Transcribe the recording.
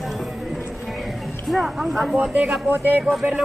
Na, ang Kapote, kapote, cover ng.